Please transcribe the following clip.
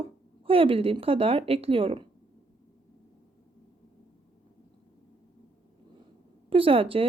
Koyabildiğim kadar ekliyorum. Güzelce